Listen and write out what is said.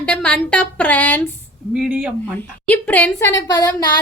అంటే మంట friends. Medium మంట. ఈ ఫ్రెండ్స్ అనే పదం నా.